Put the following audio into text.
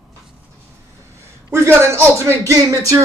We've got an Ultimate Game Material.